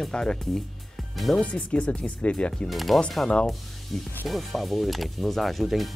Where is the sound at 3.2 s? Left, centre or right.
Centre.